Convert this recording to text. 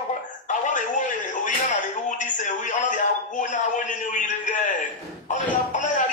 Awa vbe wo, oyi na na vbe ru this, oyi, ọ na vbe a wo na wo nene oyi rre ghẹ. Ọ na ya